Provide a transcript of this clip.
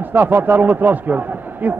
Está a faltar um lateral esquerdo. E